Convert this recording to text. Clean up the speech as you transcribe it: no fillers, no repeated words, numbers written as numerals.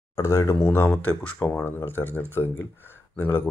അടുത്തതായിട്ട് മൂന്നാമത്തെ പുഷ്പമാണ് നിങ്ങൾ തിരഞ്ഞെടുത്തതെങ്കിൽ നിങ്ങളെക്കുറിച്ച്.